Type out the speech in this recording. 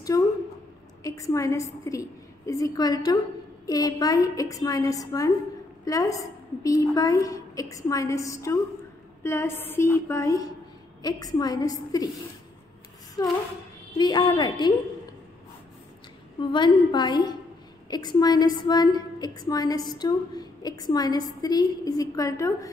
2, x minus 3 is equal to a by x minus 1 plus b by x minus 2 plus c by x minus 3. So we are writing 1 by x minus 1, x minus 2, x minus 3 is equal to.